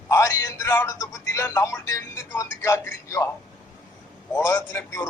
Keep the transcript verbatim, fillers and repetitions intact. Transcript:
ஆரியன் திராவிடத்தை பத்தில நம்மள்ட்ட எதுக்கு வந்து கேக்குறீங்க? உலகத்துல இப்படி ஒரு.